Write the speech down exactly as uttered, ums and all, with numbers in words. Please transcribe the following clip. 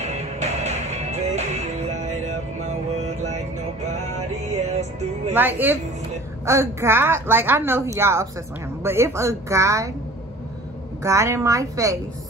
Baby, you light up my world like nobody else. The way Like, if a guy, like, I know he y'all obsessed with him, but if a guy got in my face.